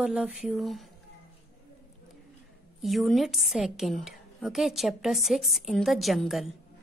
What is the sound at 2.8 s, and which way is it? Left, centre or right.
A woman's voice, centre.